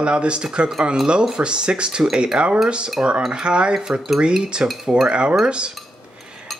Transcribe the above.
Allow this to cook on low for 6 to 8 hours or on high for 3 to 4 hours.